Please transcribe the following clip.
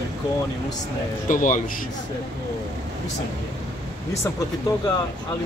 Silikoni, usne. To voliš. I sve to. Mislim, nisam protiv toga, ali